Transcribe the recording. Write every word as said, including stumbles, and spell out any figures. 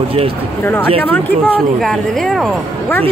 Gesti, No, no, abbiamo anche i bodyguard, è vero? Guardi.